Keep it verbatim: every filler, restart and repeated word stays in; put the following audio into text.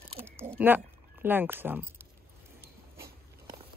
Na, langsam.